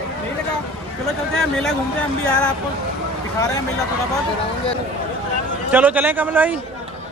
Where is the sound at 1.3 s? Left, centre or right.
Centre.